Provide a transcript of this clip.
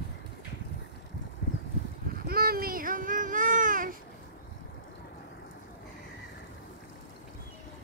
Mommy, I'm.